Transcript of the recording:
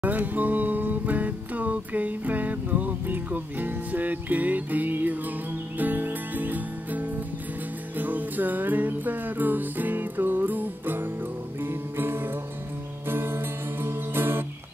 Dal momento che inverno mi convinse che Dio non sarebbe arrossito rubandomi il mio.